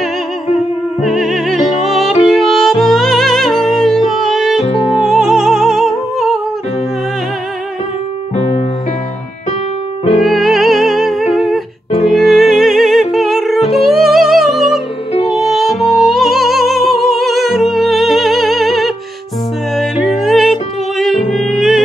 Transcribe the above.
La mia bella il cuore e ti perdono amore se lieto il.